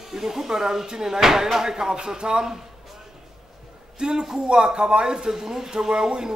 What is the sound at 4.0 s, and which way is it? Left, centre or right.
A man's voice, centre.